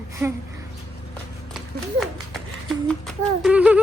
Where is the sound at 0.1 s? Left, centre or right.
Centre.